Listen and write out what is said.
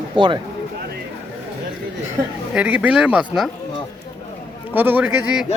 পরে এটা কি বিলের মাছ না? কত করে কেজি?